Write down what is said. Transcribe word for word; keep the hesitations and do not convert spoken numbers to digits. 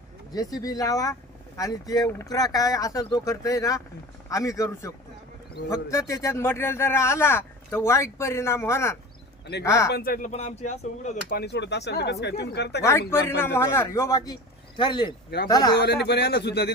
JCB लावा आणि ते उकरा, काय असेल तो खर्च आहे ना आम्ही करू शकतो. फक्त त्याच्यात मटेरियल जर आला तर वाईट परिणाम होणार. आणि ग्रामपंचायतला पण आमची असं उघडं जर पाणी सोडत असेल तर कसं काय तुम्ही करता काय मग वाईट परिणाम होणार. यो बाकी ठरले. ग्रामपंचायतवाल्यांनी पण यांना सूचना.